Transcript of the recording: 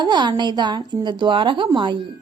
அன்னைதான் இந்த துவாரகமாயி.